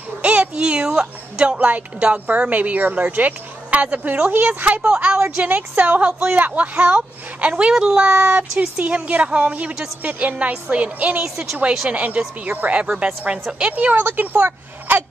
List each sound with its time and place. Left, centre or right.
0.2 s speech: right
7.7 s speech: centre
11.1 s speech: centre
11.9 s speech: right
13.9 s speech: right
14.2 s speech: right